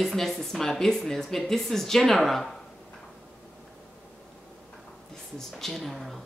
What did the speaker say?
Business is my business, but this is general. This is general.